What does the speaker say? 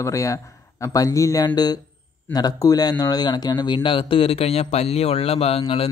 പറയുക, പല്ലിയില്ലാണ്ട് നടക്കൂല എന്നുള്ളത് കണക്കിനാണ്. വീടിന്റെ അകത്ത് കയറി കഴിഞ്ഞാൽ പല്ലി ഉള്ള ഭാഗങ്ങൾ.